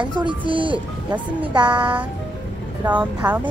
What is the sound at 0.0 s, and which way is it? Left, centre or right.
Speech, centre.